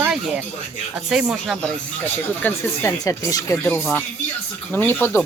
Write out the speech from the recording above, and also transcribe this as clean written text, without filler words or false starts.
А цей можна бризкати. Тут консистенція трішки друга. Ну, мені подобається.